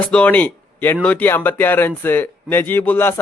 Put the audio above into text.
Dhoni 856 runs, Najibullah.